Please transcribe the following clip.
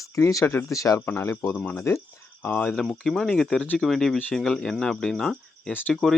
Screenshot எடுத்து share பண்ணாலே போதுமானது. இதில் முக்கியமாக நீங்கள் தெரிஞ்சிக்க வேண்டிய விஷயங்கள் என்ன அப்படின்னா, எஸ்டி கோரி.